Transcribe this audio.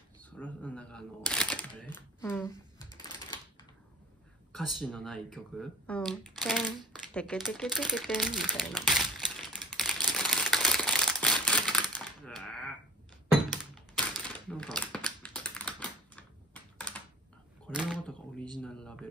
それはなんかあれ、うん。歌詞のない曲。うん。てんてけてけてけてんみたいな。なんかこれのことがオリジナルラベル。